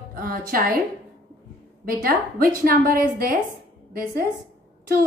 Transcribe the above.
Child, beta, which number is this? This is 2.